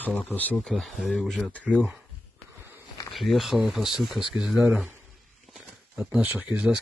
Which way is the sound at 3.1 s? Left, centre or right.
Centre.